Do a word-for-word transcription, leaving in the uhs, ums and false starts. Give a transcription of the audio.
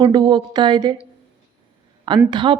ಹೋಗ್ತಾ ಇದೆ. ಅಂತಹ.